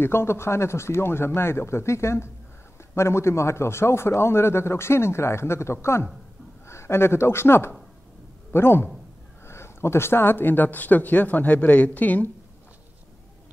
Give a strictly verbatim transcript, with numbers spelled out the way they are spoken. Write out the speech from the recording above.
Kant op gaan, net als die jongens en meiden op dat weekend. Maar dan moet in mijn hart wel zo veranderen dat ik er ook zin in krijg en dat ik het ook kan. En dat ik het ook snap. Waarom? Want er staat in dat stukje van Hebreeën tien.